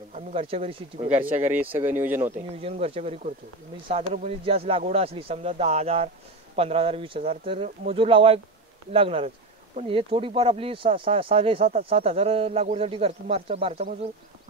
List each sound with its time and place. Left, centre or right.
0.1 s speech: right
1.1 s speech: centre
2.3 s speech: right